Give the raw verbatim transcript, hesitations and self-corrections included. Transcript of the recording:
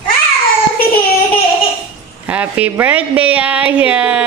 Happy birthday, Ahya!